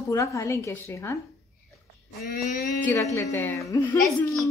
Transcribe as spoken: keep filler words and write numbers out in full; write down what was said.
पूरा खा लें क्या श्रेहान, कि रख लेते हैं? Let's keep.